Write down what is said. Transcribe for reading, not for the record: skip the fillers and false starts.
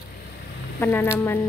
Penanaman.